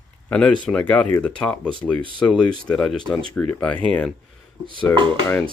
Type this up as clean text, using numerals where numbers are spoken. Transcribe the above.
I noticed when I got here the top was loose, so loose that I just unscrewed it by hand. So I